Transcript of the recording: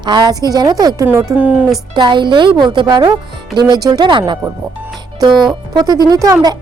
আর আজকে জানো তো একটু নতুন স্টাইলেই বলতে পারো ডিমের ঝোলটা রান্না করব। তো প্রতিদিনই তো আমরা